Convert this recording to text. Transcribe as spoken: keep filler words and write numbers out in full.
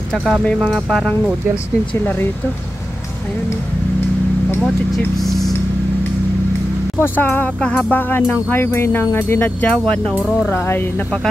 Tsaka may mga parang noodles din sila rito. Ayun, oh. Kamote chips. Po sa kahabaan ng highway ng Dinadiawan na Aurora ay napaka